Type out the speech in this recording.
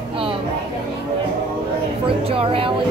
Fruit Jar Alley.